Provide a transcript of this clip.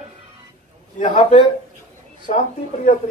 यहाँ पे शांति प्रिय।